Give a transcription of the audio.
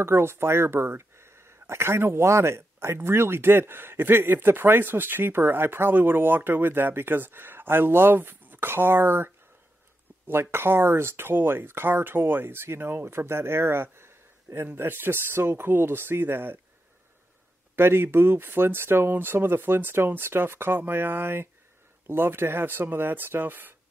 Girls Firebird. I kind of want it. I really did. If the price was cheaper, I probably would have walked away with that because I love car toys, you know, from that era. And that's just so cool to see that. Betty Boop, Flintstone, some of the Flintstone stuff caught my eye. Love to have some of that stuff.